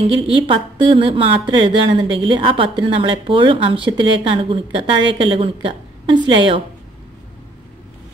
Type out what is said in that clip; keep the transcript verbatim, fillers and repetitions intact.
ഈ പത്ത് എന്ന് മാത്രം എഴുതുകയാണെന്നുണ്ടെങ്കിൽ ആ പത്തിന് നമ്മളെപ്പോഴും അംശത്തിലേക്കാണ് ഗുണിക്കുക, താഴേക്കല്ല ഗുണിക്കുക. മനസ്സിലായോ?